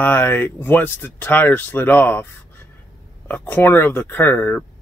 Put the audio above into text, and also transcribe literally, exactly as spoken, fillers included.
I once the tire slid off, a corner of the curb.